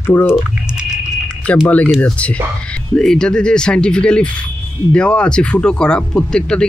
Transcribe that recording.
পুরো চাব্বা লেগে যাচ্ছে। এটাতে যে সাইন্টিফিক্যালি দেওয়া আছে ফুটো করা, প্রত্যেকটাতে।